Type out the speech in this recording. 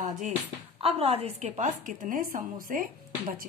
राजेश। अब राजेश के पास कितने समोसे बचे?